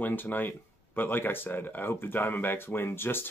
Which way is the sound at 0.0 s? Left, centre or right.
Left.